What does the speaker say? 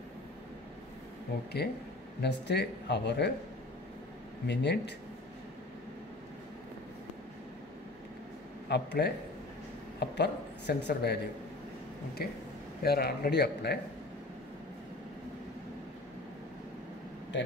Okay, next hour, minute, apply upper sensor value. Okay, here already apply.